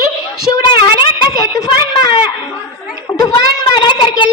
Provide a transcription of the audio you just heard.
शिवराय आले तसे तुफान वाऱ्यासारखे.